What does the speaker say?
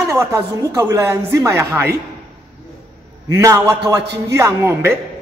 Watazunguka wilaya nzima ya Hai na watawachinjia ng'ombe.